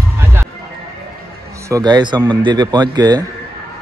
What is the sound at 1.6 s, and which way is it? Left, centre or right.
A man's voice, centre.